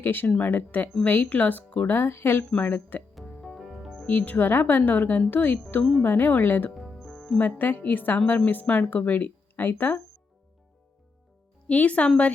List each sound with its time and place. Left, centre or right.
0.0 s speech: left
2.6 s speech: left
3.2 s music: centre
4.0 s speech: left
6.7 s music: centre
7.6 s speech: left
11.7 s a woman's voice: left